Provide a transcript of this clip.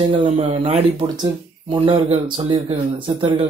நம்ம நாடி பிடிச்சி முன்னோர்கள் சொல்லியிருக்கிறது, சித்தர்கள்.